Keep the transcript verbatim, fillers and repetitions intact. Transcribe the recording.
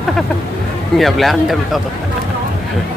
เงียบแล้วเงียบแล้ว